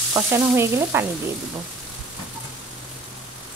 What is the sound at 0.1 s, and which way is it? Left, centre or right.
Frying, centre.